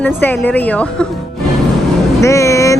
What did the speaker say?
Ng celery, oh. Then,